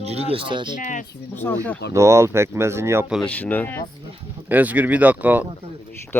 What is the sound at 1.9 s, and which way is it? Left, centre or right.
Speech, right.